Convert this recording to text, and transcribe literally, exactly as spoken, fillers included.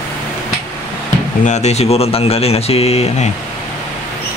Huwag natin siguro tanggalin kasi ano eh.